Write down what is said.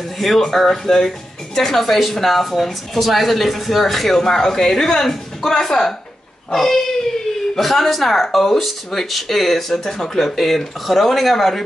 Een heel erg leuk technofeestje vanavond. Volgens mij is het licht echt heel erg geel, maar oké. Ruben, kom even. Oh. We gaan dus naar Oost, which is een technoclub in Groningen, waar Ruben